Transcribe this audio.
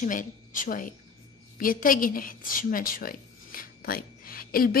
الشمال شوية، بيتجه ناحية الشمال شوية. طيب.